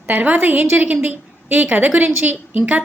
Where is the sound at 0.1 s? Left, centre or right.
Right.